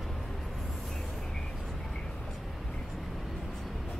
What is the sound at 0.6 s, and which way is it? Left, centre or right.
Vehicle, centre.